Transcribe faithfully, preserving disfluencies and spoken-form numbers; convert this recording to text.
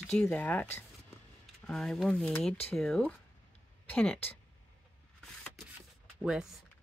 Do that, I will need to pin it with